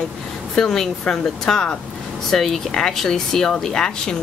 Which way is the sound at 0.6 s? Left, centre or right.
Centre.